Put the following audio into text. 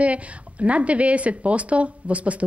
Над 90% воспоставување.